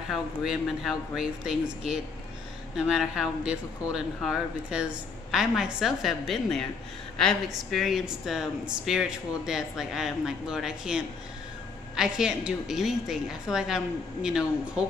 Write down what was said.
How grim and how grave things get, no matter how difficult and hard, because I myself have been there. I've experienced spiritual death. Like, I am like, Lord, I can't do anything. I feel like I'm,